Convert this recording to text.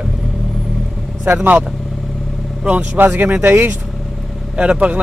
Certo, malta? Prontos, basicamente é isto. Era para